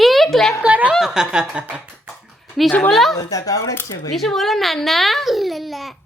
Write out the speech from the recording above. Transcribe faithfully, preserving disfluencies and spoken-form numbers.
Clap કરો. નિશુ, બોલો. બોલતા તો આવડે જ છે ભાઈ. નિશુ, બોલો નાના.